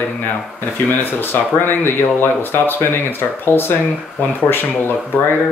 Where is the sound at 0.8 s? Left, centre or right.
Left.